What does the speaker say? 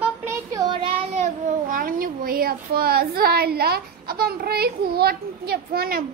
Plate ഒരാൾ വളഞ്ഞു പോയി. അപ്പോൾ അതല്ല, അപ്പം ബ്രേക്ക് ഓട്ടിന്റെ ഫോനെ.